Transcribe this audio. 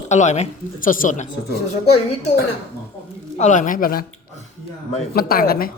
อร่อยไหมสดๆนะ สดๆก็อยู่ตัวน่ะ อร่อยไหมแบบนั้น ไม่ มันต่างกันไหม?